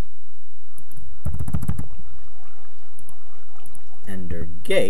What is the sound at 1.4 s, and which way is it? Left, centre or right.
Vehicle, centre.